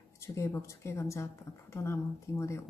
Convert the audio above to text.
주계복, 주계감자, 포도나무, 디모데.